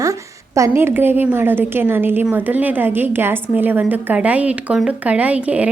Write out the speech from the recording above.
paneer gravy ಮಾಡೋದಕ್ಕೆ ನಾನಿಲ್ಲಿ ಮೊದಲನೇದಾಗಿ ಗ್ಯಾಸ್ ಮೇಲೆ ಒಂದು ಕಡಾಯಿ ಇಟ್ಕೊಂಡು ಕಡಾಯಿಗೆ